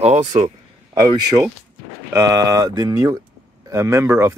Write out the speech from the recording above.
Also, I will show the new member of